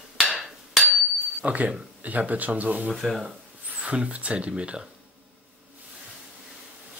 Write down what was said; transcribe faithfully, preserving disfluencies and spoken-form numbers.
Okay, ich habe jetzt schon so ungefähr fünf Zentimeter.